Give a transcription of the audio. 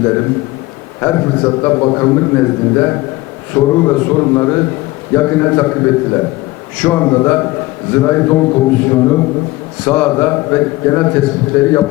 Her fırsatta bakanlık nezdinde soru ve sorunları yakından takip ettiler. Şu anda da Zirai Don Komisyonu sahada ve genel tespitleri yapıyor.